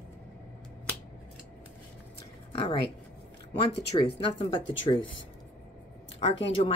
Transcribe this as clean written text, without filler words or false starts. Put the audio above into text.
All right. Want the truth. Nothing but the truth. Archangel.